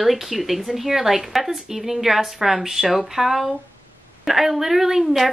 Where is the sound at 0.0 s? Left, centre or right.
Centre.